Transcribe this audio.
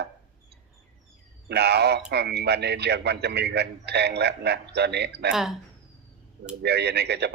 หนาววันนี้เดี๋ยวมันจะมีเงินแทงแล้วนะตอนนี้นะ ค่ะ เดี๋ยวเย็นนี้ก็จะ